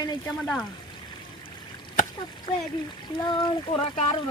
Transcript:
Ini cama da. Capek di lol. Ora karu.